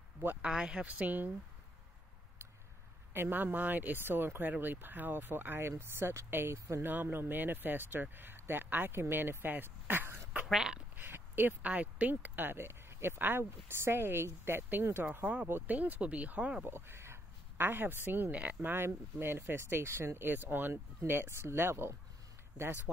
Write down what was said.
What I have seen, and my mind is so incredibly powerful. I am such a phenomenal manifester that I can manifest crap if I think of it. If I say that things are horrible, things will be horrible. I have seen that. My manifestation is on next level. That's why.